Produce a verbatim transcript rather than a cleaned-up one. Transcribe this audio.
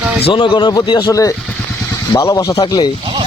জনগণের প্রতি আসলে ভালোবাসা থাকলেই।